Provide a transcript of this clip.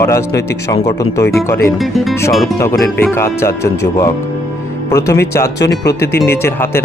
অরাজনৈতিক সংগঠন তৈরি করেন স্বরূপনগরের বেকার চারজন যুবক। প্রথমে চারজনই প্রতিদিন নিজের হাতে